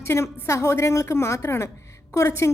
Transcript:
അച്ഛനും സഹോദരങ്ങൾക്കും മാത്രമാണ് കുറച്ചെങ്കിലും.